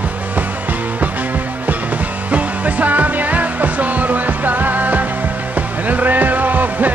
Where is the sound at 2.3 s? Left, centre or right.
Right.